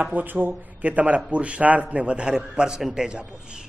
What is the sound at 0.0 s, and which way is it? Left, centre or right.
Speech, right.